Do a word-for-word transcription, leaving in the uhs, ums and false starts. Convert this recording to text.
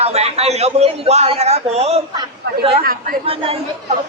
แหวนใครเหลือมือว่างนะครับผม สวัสดีค่ะ